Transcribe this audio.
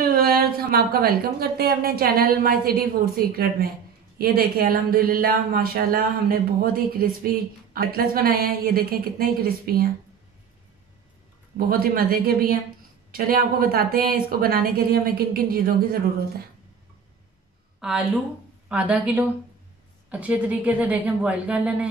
Viewers, हम आपका welcome करते हैं अपने channel my city food secret में। ये देखें अल्हम्दुलिल्लाह माशाल्लाह हमने बहुत ही क्रिस्पी कटलेट्स बनाए हैं। ये देखें कितने ही क्रिस्पी हैं, बहुत ही मज़े के भी हैं। चलिए आपको बताते हैं इसको बनाने के लिए हमें किन किन चीज़ों की ज़रूरत है। आलू आधा किलो अच्छे तरीके से देखें बॉईल कर लेने।